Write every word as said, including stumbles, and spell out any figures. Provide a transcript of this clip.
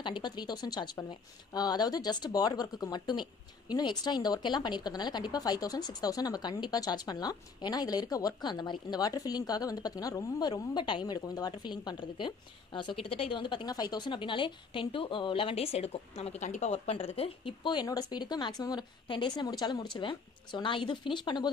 கண்டிப்பாக three thousand charge பண்ணுவேன். அதாவது ஜஸ்ட் பார்டர் ஒர்க்குக்கு மட்டுமே. இன்னும் எக்ஸ்ட்ரா இந்த ஒர்க் எல்லாம் பண்ணியிருக்கிறதுனால கண்டிப்பாக five thousand six thousand நம்ம கண்டிப்பாக சார்ஜ் பண்ணலாம். ஏன்னா இதில் இருக்க ஒர்க் அந்த மாதிரி. இந்த வாட்டர் ஃபில்லிங்காக வந்து பார்த்தீங்கன்னா ரொம்ப ரொம்ப டைம் எடுக்கும் இந்த வாட்டர் ஃபில்லிங் பண்ணுறதுக்கு. ஸோ கிட்டத்தட்ட இது வந்து பார்த்தீங்கன்னா ஃபைவ் தௌசண்ட் அப்படின்னாலே ten to eleven days எடுக்கும் நமக்கு கண்டிப்பாக ஒர்க் பண்ணுறதுக்கு. இப்போ என்னோட ஸ்பீடுக்கு மேக்ஸிமம் ஒரு டென் டேஸில் முடிச்சாலும் முடிச்சிருவேன். ஸோ நான் இது ஃபினிஷ் பண்ணும்போது.